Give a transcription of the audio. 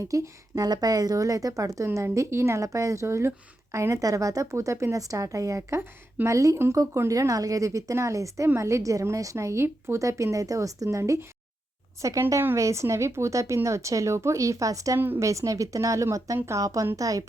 45 రోజులు అయితే పడుతుందండి. ఈ 45 రోజులు అయిన తర్వాత పూత పింద స్టార్ట్ అయ్యాక మళ్ళీ ఇంకో కుండీలో 4-5 విత్తనాలు వేస్తే మళ్ళీ జర్మినేషన్ అయ్యి పూత పింద అయితే వస్తుందండి. సెకండ్ టైం వేసినవి పూత పింద వచ్చేలోపు ఈ ఫస్ట్ టైం వేసిన విత్తనాలు మొత్తం కాపు అంతా అయిపోతుంది.